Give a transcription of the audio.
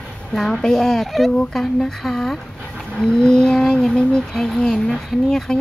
เราไปแอบดูกันนะคะ เนี่ยยังไม่มีใครเห็นนะคะเนี่ยเขา